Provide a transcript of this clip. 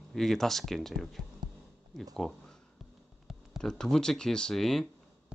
이게 다섯 개 이제 이렇게 있고, 두 번째 케이스인.